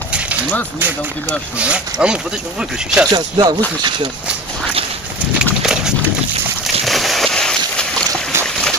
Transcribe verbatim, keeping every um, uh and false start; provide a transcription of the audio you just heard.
У нас нет, а у тебя что, да? А ну, подожди, выключи, сейчас. Сейчас, да, выключи сейчас.